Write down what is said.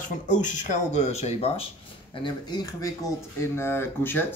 Van Oosterschelde zeebaars. En die hebben we ingewikkeld in courgette.